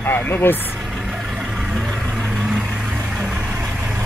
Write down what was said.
Ah, no boss.